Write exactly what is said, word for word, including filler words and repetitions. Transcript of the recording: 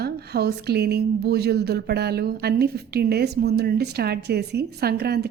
House cleaning, బూజులు దులపడాలు అన్నీ fifteen days ముందు నుండి స్టార్ట్ చేసి సంక్రాంతి.